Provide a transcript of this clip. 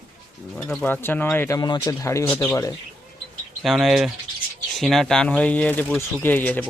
এটা বাচ্চা নয়, এটা মনে হচ্ছে ধাড়ি হতে পারে, কেননা এর সিনা টান হয়ে গিয়েছে, পুরো শুকিয়ে গিয়েছে।